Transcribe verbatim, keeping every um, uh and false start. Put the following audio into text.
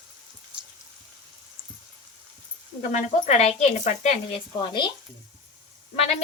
ఇంకా మనకు కడాయికి ఎన్ని పడితే అన్ని వేసుకోవాలి. మనం.